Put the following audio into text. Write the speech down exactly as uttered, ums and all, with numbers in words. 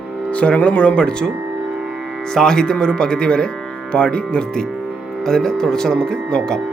സ്വരങ്ങൾ മുഴുവൻ പഠിച്ചു. സാഹിത്യം ഒരു പകുതി വരെ പാടി നിർത്തി. അതിന്റെ തുടർച്ച നമുക്ക് നോക്കാം.